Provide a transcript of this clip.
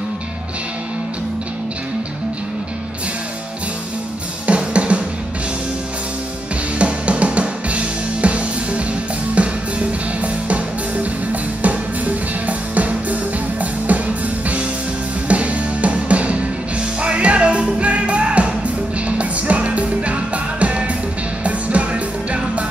A yellow flavor is running down my leg. It's running down my